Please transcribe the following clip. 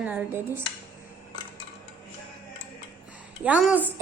Neredeyiz? Yalnız.